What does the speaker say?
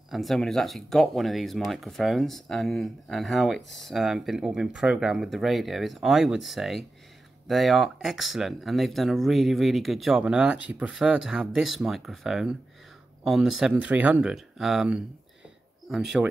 And someone who's actually got one of these microphones and how it's been programmed with the radio is, I would say they are excellent and they've done a really, really good job. And I actually prefer to have this microphone on the 7300. I'm sure.